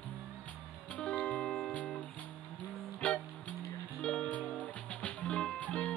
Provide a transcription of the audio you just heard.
(no speech)